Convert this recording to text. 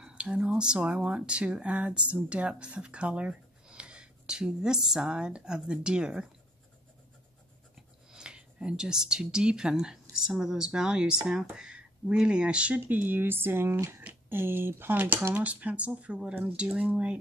And also I want to add some depth of color to this side of the deer, and just to deepen some of those values. Now, really, I should be using a Polychromos pencil for what I'm doing right